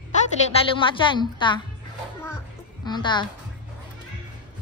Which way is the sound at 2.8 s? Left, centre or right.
Centre.